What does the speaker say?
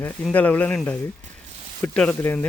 இந்த அளவில் நின்றது. விட்ட இடத்துலேருந்து.